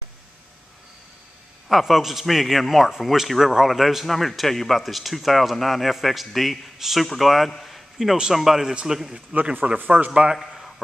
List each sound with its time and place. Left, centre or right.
1.7 s a man's voice: centre
9.3 s speech: right
10.3 s a sound: centre